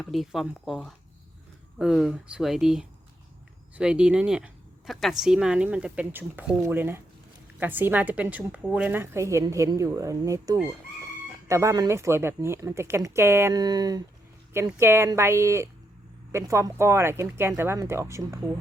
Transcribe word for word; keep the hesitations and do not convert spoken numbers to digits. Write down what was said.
พอดีฟอร์มกอ เออ สวยดี สวยดีนะเนี่ย ถ้ากัดสีมานี่มันจะเป็นชมพูเลยนะ กัดสีมาจะเป็นชมพูเลยนะ เคยเห็นเห็นอยู่ในตู้ แต่ว่ามันไม่สวยแบบนี้ มันจะแกนแกนแกนแกนใบ เป็นฟอร์มกอแหละแกนแกนแต่ว่ามันจะออกชมพู